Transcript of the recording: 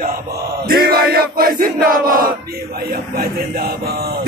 DYFI Zindabad. DYFI Zindabad.